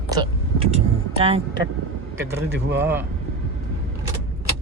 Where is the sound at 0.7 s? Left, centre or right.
Centre.